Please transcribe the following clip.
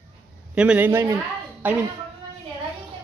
Emily, no hay.